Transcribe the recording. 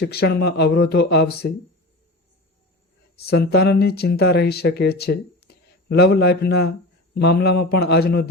શિક્ષણમાં અવરોધો આવશે. સંતાનની ચિંતા રહી શકે છે. લવ લાઈફના મામલામાં પણ આજનો